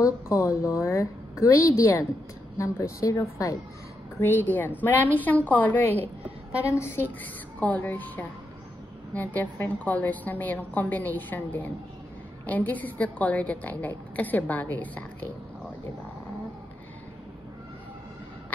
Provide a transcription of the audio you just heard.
Color Gradient. Number 05. Gradient. Marami siyang color eh. Parang 6 colors siya. Na different colors na mayroong combination din. And this is the color that I like. Kasi bagay sa akin. O, diba?